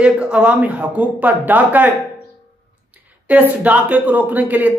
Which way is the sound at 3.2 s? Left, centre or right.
Right.